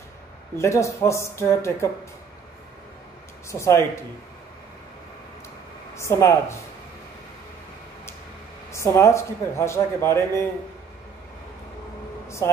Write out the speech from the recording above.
Let us first take up society, समाज। समाज की परिभाषा के बारे में।